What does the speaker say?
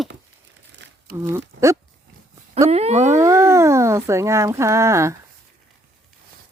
อึ๊บ อึ๊บโอ้ สวยงามค่ะ